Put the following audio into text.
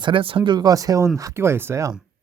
나사렛 성결교가 세운 학교가 있어요.